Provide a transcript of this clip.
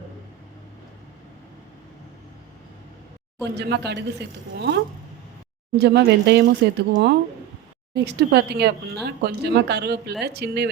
கொஞ்சமாக கடுகு சேர்த்துக்குவோம். கொஞ்சமாக வெந்தயமும் சேர்த்துக்குவோம். நெக்ஸ்ட்டு பார்த்திங்க அப்படின்னா கொஞ்சமாக கருவேப்பிலை, சின்ன.